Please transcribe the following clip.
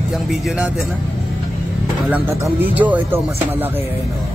Yung video natin, ha. Walang cut ang video. Ito, mas malaki. Ayun, oh.